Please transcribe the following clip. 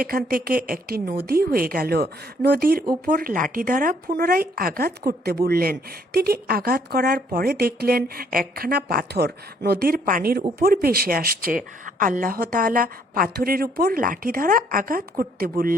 সেখান থেকে একটি নদী হয়ে গেল। নদীর উপর লাঠি দ্বারা পুনরায় আঘাত করতে বললেন। তিনি আঘাত করার পরে দেখলেন একখানা পাথর নদীর পানির উপর ভেসে আসছে। আল্লাহ তাআলা পাথরের উপর লাঠি দ্বারা আঘাত করতে বললেন।